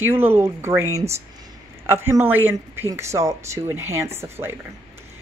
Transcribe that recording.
Few little grains of Himalayan pink salt to enhance the flavor.